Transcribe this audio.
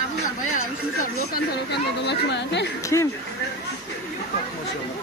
Bunlar bayağı alışmışlar lokanta lokanta dolaşmaya. Kim?